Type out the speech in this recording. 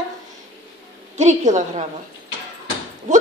3 килограмма.